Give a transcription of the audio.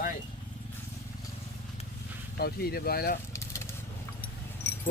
เข้าที่เรียบร้อยแล้ว